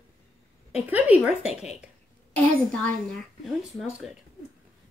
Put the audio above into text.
It could be birthday cake. It has a dot in there. That one smells good.